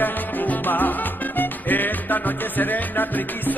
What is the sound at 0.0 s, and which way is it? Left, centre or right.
Music, left.